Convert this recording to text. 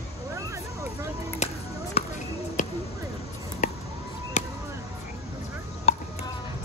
Well, I know, trying to be, you know, trying to be a team player. Like, I don't want to.